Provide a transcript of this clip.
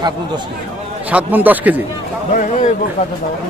7 মণ 10 KG. 7 মণ 10 KG.